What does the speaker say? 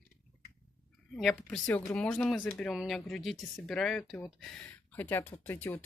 Я попросила, говорю, можно мы заберем? У меня, говорю, дети собирают и вот хотят вот эти вот.